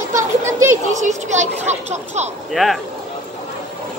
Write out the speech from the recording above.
Back in them days, these used to be like top, top, top. Yeah.